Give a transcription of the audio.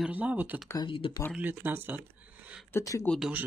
Умерла вот от ковида пару лет назад. Да 3 года уже.